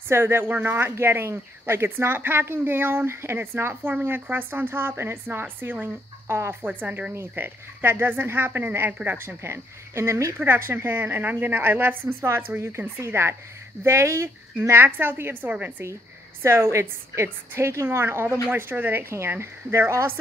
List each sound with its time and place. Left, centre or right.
0.1 s speech: right
6.2 s speech: right
6.6 s speech: right
9.4 s speech: right